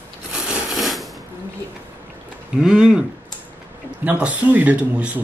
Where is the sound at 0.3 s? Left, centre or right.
Centre.